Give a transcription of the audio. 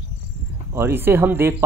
और इसे हम देख।